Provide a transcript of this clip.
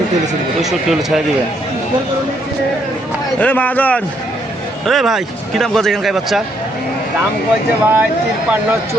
65 হলে ছেড়ে দিবেন। এ মহাজন, এ ভাই, কি দাম কত এখানকার বাচ্চা? দাম কইছে ভাই 53।